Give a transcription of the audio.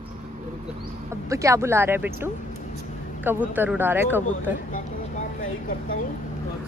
अब क्या बुला रहा है बिट्टू? कबूतर उड़ा रहा है, कबूतर। काम मैं ही करता हूँ।